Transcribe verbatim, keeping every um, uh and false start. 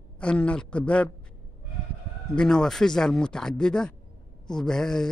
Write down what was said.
أن القباب بنوافذها المتعددة. وبه-